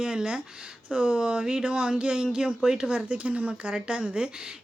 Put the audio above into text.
இல்லை. ஸோ வீடும் அங்கேயும் இங்கேயும் போயிட்டு வர்றதுக்கே நமக்கு கரெக்டாக இருந்தது.